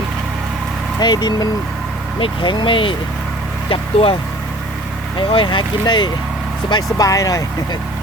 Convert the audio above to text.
ให้ดินมันไม่แข็งไม่ จับตัว ให้อ้อยหากินได้ สบายๆหน่อย